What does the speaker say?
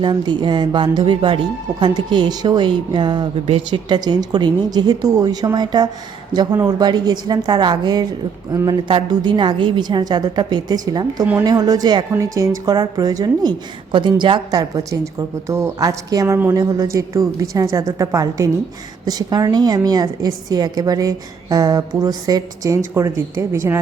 বান্ধবীর বাড়ি, ওখান থেকে এসেও এই বেডশিটটা চেঞ্জ করিনি। যেহেতু ওই সময়টা যখন ওর বাড়ি গেছিলাম তার আগের মানে তার দুদিন আগেই বিছানার চাদরটা পেতেছিলাম, তো মনে হলো যে এখনই চেঞ্জ করার প্রয়োজন নেই, কদিন যাক তারপর চেঞ্জ করব। তো আজকে আমার মনে হলো যে একটু বিছানা চাদরটা পাল্টে নিই, তো সে কারণেই আমি এসছি একেবারে পুরো সেট চেঞ্জ করে দিতে বিছানা।